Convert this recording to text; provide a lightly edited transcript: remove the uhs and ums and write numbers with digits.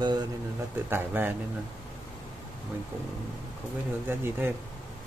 Nên là nó tự tải về, nên là mình cũng không biết hướng dẫn gì thêm.